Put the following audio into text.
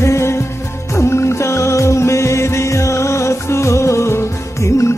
है। थम जाओ मेरे आंसू।